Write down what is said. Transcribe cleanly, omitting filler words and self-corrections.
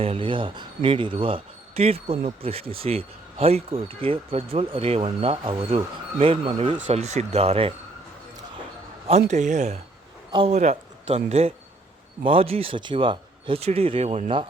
ನ್ಯಾಯಾಲಯ ನೀಡಿರುವ ತೀರ್ಪನ್ನು ಪ್ರಶ್ನಿಸಿ ಹೈಕೋರ್ಟ್ಗೆ ಪ್ರಜ್ವಲ್ ರೇವಣ್ಣ ಅವರು ಮೇಲ್ಮನವಿ ಸಲ್ಲಿಸಿದ್ದಾರೆ. ಅಂತೆಯೇ ಅವರ ತಂದೆ ಮಾಜಿ ಸಚಿವ HD Revanna.